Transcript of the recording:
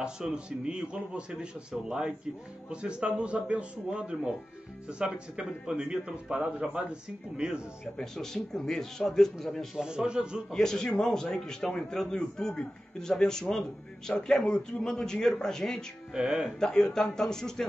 Aciona o sininho, quando você deixa seu like, você está nos abençoando, irmão. Você sabe que esse tempo de pandemia estamos parados já há mais de 5 meses. Já pensou? 5 meses, só Deus para nos abençoar, né? Só Jesus. E esses irmãos aí que estão entrando no YouTube e nos abençoando, sabe o que é, irmão? O YouTube manda um dinheiro pra gente. É. Tá nos sustentando.